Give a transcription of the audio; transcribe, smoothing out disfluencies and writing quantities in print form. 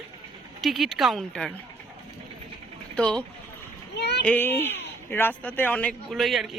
Ticket counter. তো এই রাস্তাতে অনেকগুলোই আর কি।